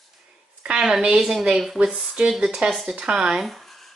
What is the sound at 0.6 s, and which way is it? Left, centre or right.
A woman's voice, centre.